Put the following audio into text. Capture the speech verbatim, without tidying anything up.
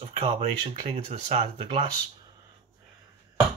Of carbonation clinging to the side of the glass.